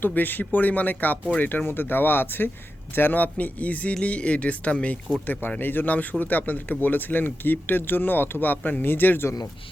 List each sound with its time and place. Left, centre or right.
0.0 s speech: left